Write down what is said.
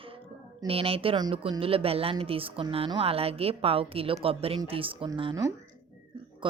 నేనైతే 2 కుందుల బెల్లాన్ని తీసుకున్నాను. అలాగే పావు కిలో కొబ్బరిని తీసుకున్నాను.